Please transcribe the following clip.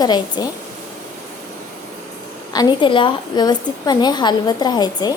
करायचे आणि त्याला व्यवस्थितपणे हलवत राहायचे.